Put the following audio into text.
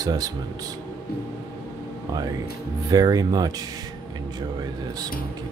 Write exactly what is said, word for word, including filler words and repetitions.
Assessments. I very much enjoy this monkey.